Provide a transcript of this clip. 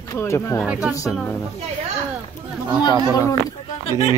ເຈັບຫົວເຈັບເສັ້ນເລີຍນະ. ເອົາ ປາ ຢູ່ດີ.